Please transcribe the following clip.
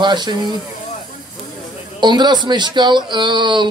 Hlášení. Ondra Smejkal.